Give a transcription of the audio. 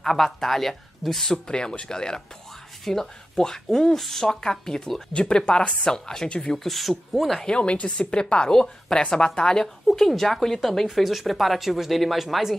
A Batalha dos Supremos, galera. Porra, um só capítulo de preparação. A gente viu que o Sukuna realmente se preparou para essa batalha. O Kenjaku, ele também fez os preparativos dele, mas mais em